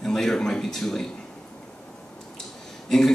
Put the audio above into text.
And later it might be too late. In